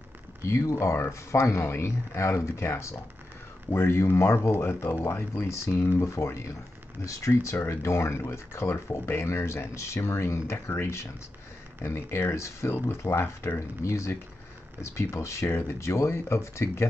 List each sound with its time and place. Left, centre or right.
0.4 s speech: left
5.0 s speech: left
13.6 s speech: left